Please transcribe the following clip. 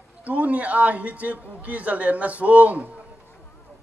Tuni a hiche Kuki Zalenna song.